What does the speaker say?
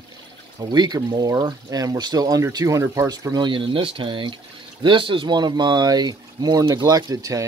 a week or more, and we're still under 200 parts per million in this tank. This is one of my more neglected tanks.